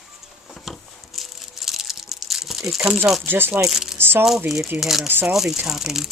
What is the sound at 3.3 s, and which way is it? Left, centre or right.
Speech, right.